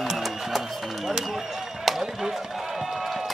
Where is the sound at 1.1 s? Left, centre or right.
Centre.